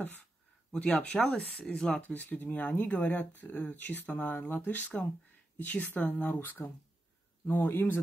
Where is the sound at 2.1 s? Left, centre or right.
Left.